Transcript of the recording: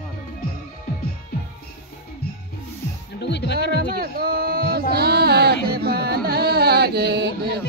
ᱰᱩᱵᱩᱡ ᱫᱚ ᱵᱟᱹᱠᱤᱱ ᱰᱩᱵᱩᱡᱚᱜᱼᱟ᱾